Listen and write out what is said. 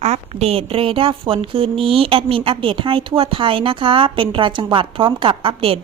อัปเดตเรดาร์ฝนคืนนี้แอดมินอัปเดตให้ทั่วไทยนะคะ เป็นรายจังหวัดพร้อมกับอัปเดต